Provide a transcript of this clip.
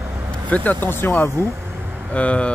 Faites attention à vous.